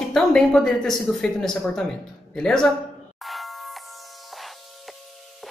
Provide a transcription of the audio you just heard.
Que também poderia ter sido feito nesse apartamento, beleza?